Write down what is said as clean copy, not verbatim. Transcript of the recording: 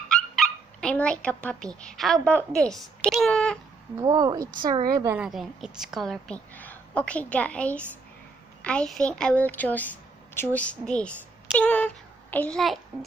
I'm like a puppy. How about this? Ding! Whoa, it's a ribbon again. It's color pink. Okay, guys, I think I will choose this. Ding! I like